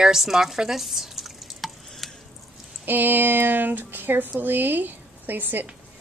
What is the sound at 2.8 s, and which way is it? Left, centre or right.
A woman's voice, right.